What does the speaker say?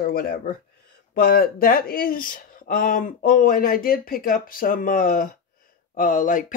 Or whatever. But that is, oh, and I did pick up some like